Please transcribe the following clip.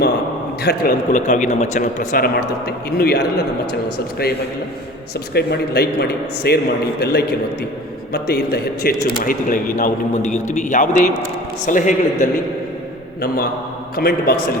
ವಿದ್ಯಾರ್ಥಿಗಳ ಅನುಕೂಲಕ್ಕಾಗಿ ನಮ್ಮ ಚಾನಲ್ ಪ್ರಸಾರ ಮಾಡ್ತಿರುತ್ತೆ. ಇನ್ನೂ ಯಾರೆಲ್ಲ ನಮ್ಮ ಚಾನಲ್ ಸಬ್ಸ್ಕ್ರೈಬ್ ಆಗಿಲ್ಲ, ಸಬ್ಸ್ಕ್ರೈಬ್ ಮಾಡಿ, ಲೈಕ್ ಮಾಡಿ, ಶೇರ್ ಮಾಡಿ, ಬೆಲ್ಲೈಕನ್ ಒತ್ತಿ. ಮತ್ತು ಇಂಥ ಹೆಚ್ಚು ಹೆಚ್ಚು ಮಾಹಿತಿಗಳಿಗಾಗಿ ನಾವು ನಿಮ್ಮೊಂದಿಗೆ ಇರ್ತೀವಿ. ಯಾವುದೇ ಸಲಹೆಗಳಿದ್ದಲ್ಲಿ ನಮ್ಮ ಕಮೆಂಟ್ ಬಾಕ್ಸಲ್ಲಿ.